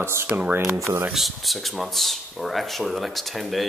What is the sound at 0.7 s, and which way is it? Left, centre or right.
Speech, right.